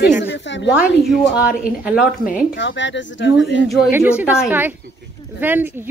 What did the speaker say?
While you are in allotment, you enjoy your time. When